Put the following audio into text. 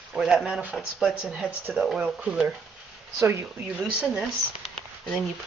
or that manifold splits and heads to the oil cooler. So you loosen this, and then you put